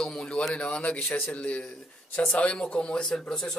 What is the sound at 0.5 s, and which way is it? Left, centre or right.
A man's voice, left.